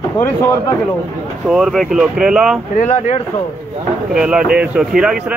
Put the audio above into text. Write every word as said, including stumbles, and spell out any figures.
तोरी सौ रुपये किलो। सौ रुपये किलो। करेला? करेला डेढ़ सौ। करेला डेढ़ सौ। खीरा किस तरह?